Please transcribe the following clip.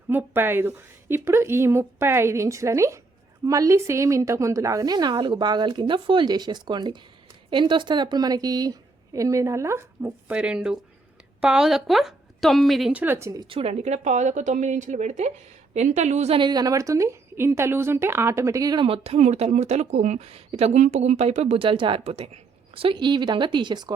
35. ఇప్పుడు ఈ 35 ఇంచులని మళ్ళీ సేమ్ ఇంతకు ముందు లాగానే 4 భాగాల కింద ఫోల్డ్ చేసేసుకోండి. ఎంత వస్తుంది అప్పుడు మనకి? 8 4 32, పావు తక్కువ 9 ఇంచులు వచ్చింది. చూడండి, ఇక్కడ పావు తక్కువ 9 ఇంచులు పెడితే ఎంత లూజ్ అనేది కనబడుతుంది. ఇంత లూజ్ ఉంటే ఆటోమేటిక్గా ఇక్కడ మొత్తం ముడతలు ముడతలు ఇట్లా గుంపు గుంపు అయిపోయి భుజాలు జారిపోతాయి. సో ఈ విధంగా తీసేసుకోవాలి.